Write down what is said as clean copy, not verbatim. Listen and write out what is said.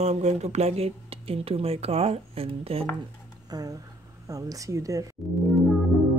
I'm going to plug it into my car and then I will see you there.